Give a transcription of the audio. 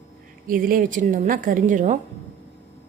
இதிலே வச்சுருந்தோம்னா கரிஞ்சிரும்.